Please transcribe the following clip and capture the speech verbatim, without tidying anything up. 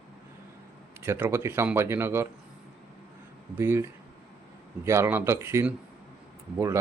छत्रपती संभाजीनगर, बीड, जालना दक्षिण, बुलढाणा.